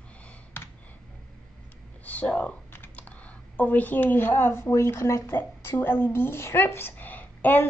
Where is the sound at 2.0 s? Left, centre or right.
Left.